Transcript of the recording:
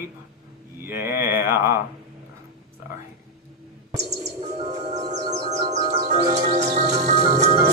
Yeah. Sorry.